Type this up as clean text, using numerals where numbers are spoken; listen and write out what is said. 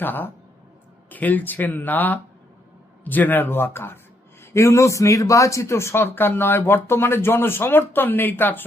খেলছেন না জেনারেল ওয়াকার। ইউনূস নির্বাচিত সরকার নয়, বর্তমানে জনসমর্থন নেই তার।